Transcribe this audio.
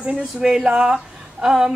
Venezuela.